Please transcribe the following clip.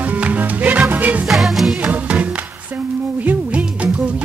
Quem não quiser me ouvir, seu morreu rico.